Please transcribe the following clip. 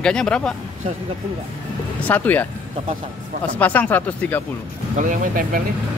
Harganya berapa? 130, Pak. Satu ya? Sepasang. Oh, sepasang 130. Kalau yang main tempel nih?